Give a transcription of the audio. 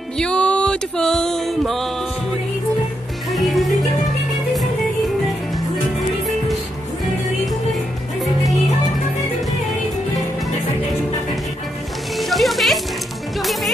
Beautiful morning. Show me your face. Show me your face.